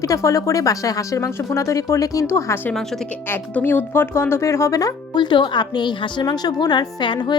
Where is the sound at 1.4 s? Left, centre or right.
Left.